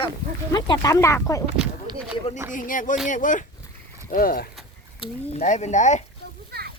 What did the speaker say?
มันจะตามดากข่อย เบิ่งดีๆเบิ่งดีๆแงกเบิ่งแงกเบิ่ง เออ เป็นไดเป็นได